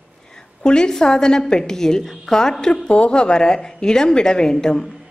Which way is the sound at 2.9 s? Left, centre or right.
Left.